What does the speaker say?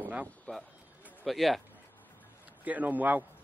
Now, but yeah, getting on well.